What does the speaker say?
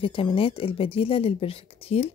فيتامينات البديلة للبرفكتيل.